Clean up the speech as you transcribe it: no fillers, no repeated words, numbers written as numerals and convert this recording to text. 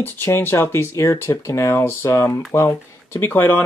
To change out these eartip canals, well, to be quite honest,